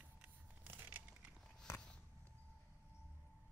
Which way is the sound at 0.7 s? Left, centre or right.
Right.